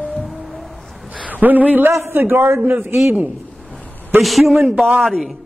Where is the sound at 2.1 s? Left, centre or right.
Right.